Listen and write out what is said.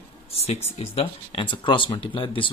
6 is the answer. Cross multiply this.